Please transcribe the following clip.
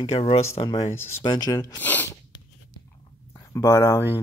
Get rust on my suspension. But I mean,